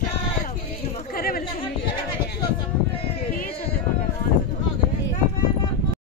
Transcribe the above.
भर्खरै मैले सुनेको। के छ त्यो?